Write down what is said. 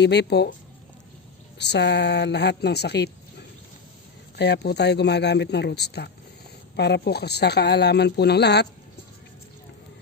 Matibay po sa lahat ng sakit. Kaya po tayo gumagamit ng rootstock. Para po sa kaalaman po ng lahat.